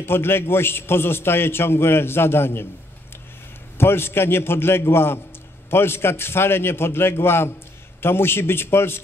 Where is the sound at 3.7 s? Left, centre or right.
Left.